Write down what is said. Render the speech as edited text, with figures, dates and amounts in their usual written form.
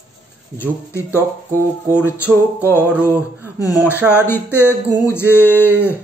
যুক্তিতর্ক করছো করো মশারিতে গুঁজে।